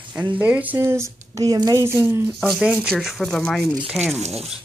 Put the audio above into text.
And this is the amazing adventures for the Mighty Mutanimals.